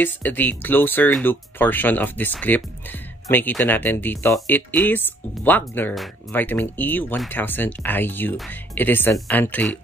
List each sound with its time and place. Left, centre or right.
0.0 s speech: centre